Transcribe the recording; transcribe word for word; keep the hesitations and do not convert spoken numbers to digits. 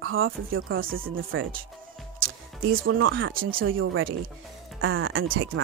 Half of your casters in the fridge. These will not hatch until you're ready, uh, and take them out.